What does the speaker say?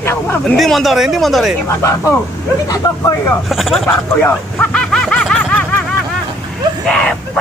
Endi montore? Endi montore? Ini motorku. Ini tak toko yo. Motorku yo.